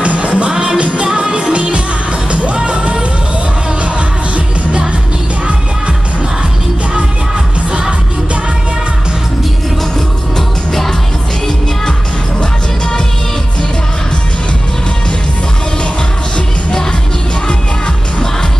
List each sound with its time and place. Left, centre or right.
0.0 s music: right
0.5 s music: right
0.9 s music: right
10.7 s music: centre
12.4 s music: left